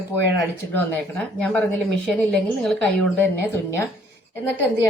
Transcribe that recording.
പോയാണ് അടിച്ചിട്ട് വന്നേക്കണം. ഞാൻ പറഞ്ഞില്ലേ, മെഷീൻ ഇല്ലെങ്കിൽ നിങ്ങൾ കൈ കൊണ്ട് തന്നെ തുന്നുക. എന്നിട്ട് എന്ത് ചെയ്യണം?